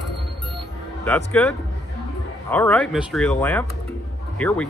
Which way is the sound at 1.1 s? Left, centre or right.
Centre.